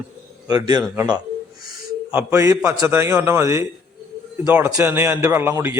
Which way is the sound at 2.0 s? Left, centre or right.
Centre.